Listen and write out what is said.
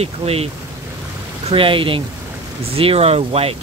Basically creating zero wake.